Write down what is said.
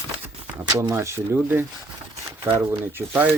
А то наші люди тепер вони читають.